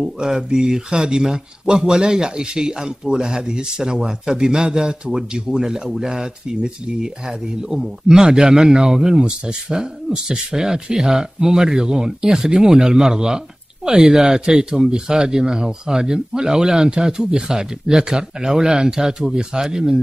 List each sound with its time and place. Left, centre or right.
0.0 s speech: centre